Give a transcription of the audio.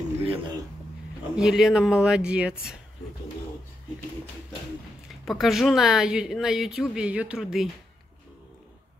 Лена, она, Елена молодец. Вот она вот этими цветами. Покажу на YouTube ее труды.